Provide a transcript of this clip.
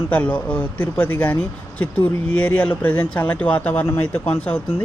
ప్రాంతాల్లో తిరుపతి కానీ చిత్తూరు ఈ ఏరియాలో ప్రజెంట్ చల్లటి వాతావరణం అయితే కొనసాగుతుంది.